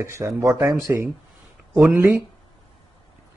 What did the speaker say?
Section, what I am saying, only.